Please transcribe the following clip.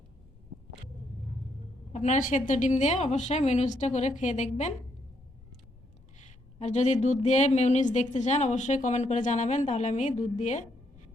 আপনারা সেদ্ধ ডিম দিয়ে অবশ্যই মেয়োনিজটা করে খেয়ে দেখবেন। আর যদি দুধ দিয়ে মেয়োনিজ দেখতে চান অবশ্যই কমেন্ট করে জানাবেন, তাহলে আমি দুধ দিয়ে।